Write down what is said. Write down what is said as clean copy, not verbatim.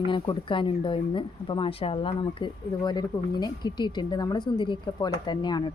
ഇങ്ങനെ കൊടുക്കാനുണ്ടോ എന്ന്. അപ്പോൾ മാഷാ അല്ലാ നമുക്ക് ഇതുപോലൊരു കുഞ്ഞിനെ കിട്ടിയിട്ടുണ്ട്. നമ്മുടെ സുന്ദരിയൊക്കെ പോലെ തന്നെയാണ്.